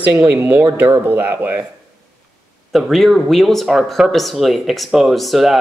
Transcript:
Interestingly more durable that way. The rear wheels are purposefully exposed so that